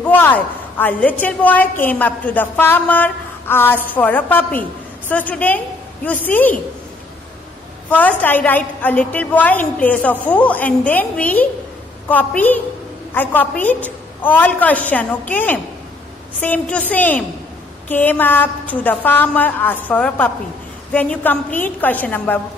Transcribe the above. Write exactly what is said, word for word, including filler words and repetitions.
Boy. A little boy came up to the farmer, asked for a puppy. So student, you see, first I write a little boy in place of who, and then we copy, I copied all question, okay? Same to same. Came up to the farmer, asked for a puppy. When you complete question number